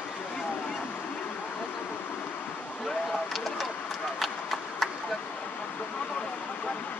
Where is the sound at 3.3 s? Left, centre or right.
Centre.